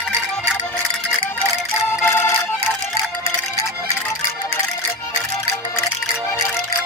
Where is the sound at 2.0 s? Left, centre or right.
Left.